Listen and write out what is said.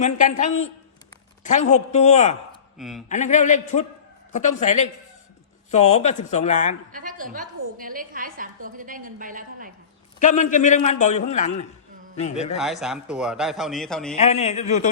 เหมือนกันทั้งหกตัว อืม อันนั้นเรียกเลขชุดเขาต้องใส่เลข2กับ12 ล้าน อ่ะถ้าเกิดว่าถูกเนี่ยเลขท้ายสามตัวเขาจะได้เงินใบละเท่าไหร่คะ ก็มันก็มีรางวัลบอกอยู่ข้างหลังน่ะนี่ เลขท้ายสามตัวได้เท่านี้เท่านี้ เออนี่อยู่ตรง